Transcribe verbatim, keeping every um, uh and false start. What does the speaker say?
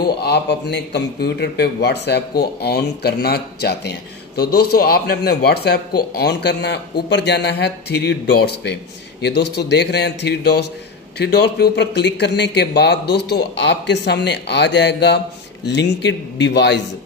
तो आप अपने कंप्यूटर पे व्हाट्सएप को ऑन करना चाहते हैं। तो दोस्तों आपने अपने व्हाट्सएप को ऑन करना, ऊपर जाना है थ्री डॉट्स पे। ये दोस्तों देख रहे हैं three dots, three dots पे ऊपर क्लिक करने के बाद दोस्तों आपके सामने आ जाएगा लिंक्ड डिवाइस।